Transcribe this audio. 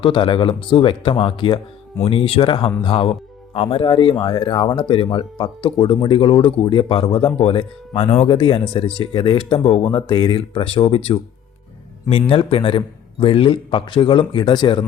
10 തലകളും സുവ്യക്തമാക്കിയ മുനീശ്വര ഹന്താവും അമരാരിയുമായ രാവണപെരുമാൾ 10 കൊടുമുടികളോട് കൂടിയ പർവ്വതം പോലെ മനോഗതി അനുസരിച്ച് യഥേഷ്ടം പോകുന്ന തേരിൽ പ്രശോഭിച്ചു. മിന്നൽ പിണരും വെള്ളിൽ പക്ഷികളും ഇടചേർന്ന.